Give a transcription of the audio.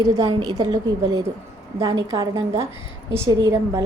మీరు దానిని ఇతరులకు ఇవ్వలేదు. దాని కారణంగా మీ శరీరం బలం.